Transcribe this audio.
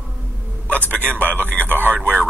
Let's begin by looking at the hardware.